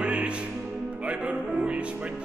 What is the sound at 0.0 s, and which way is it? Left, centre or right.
Music, centre.